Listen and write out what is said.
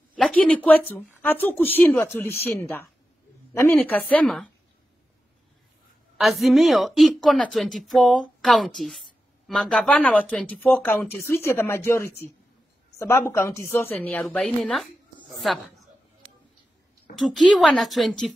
Lakini kwetu hatukushindwa, tulishinda. Na mimi nikasema Azimio iko na 24 counties, magavana wa 24 counties, which is the majority, sababu kaunti zote ni 47. Tukiwa na 24.